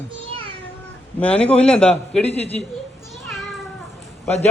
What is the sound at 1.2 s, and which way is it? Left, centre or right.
A man's voice, centre.